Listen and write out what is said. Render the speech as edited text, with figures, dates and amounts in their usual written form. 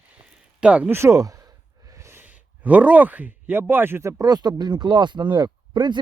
Так, ну що, горох, я бачу, це просто, блін, класно. Ну як, в принципі,